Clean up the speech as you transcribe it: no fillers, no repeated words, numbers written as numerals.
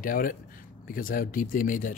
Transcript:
Doubt it, because how deep they made that